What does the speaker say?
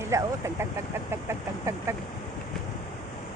Nila, oh, tag tag tag tag tag tag tag tag tag.